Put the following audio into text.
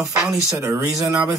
Phone, he said the reason I've been.